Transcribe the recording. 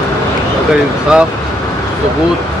अगर इंसाफ, सबूत।